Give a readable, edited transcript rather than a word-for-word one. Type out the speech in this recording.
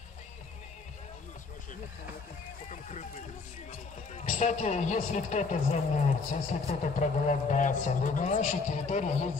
Кстати, если кто-то замерз, если кто-то проголодался, то на нашей территории есть.